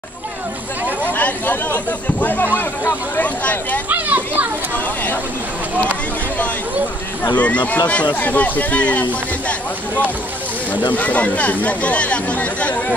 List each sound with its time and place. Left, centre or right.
1.0 s speech: left
3.9 s children playing: right
4.7 s a sound: left
7.3 s speech: left
10.7 s speech: left